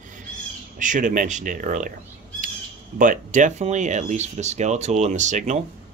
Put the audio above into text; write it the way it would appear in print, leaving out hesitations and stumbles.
I should have mentioned it earlier. But definitely, at least for the Skeletool and the Signal,